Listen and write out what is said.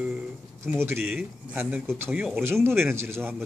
부모들이 받는 고통이 어느 정도 되는지를 좀 한번.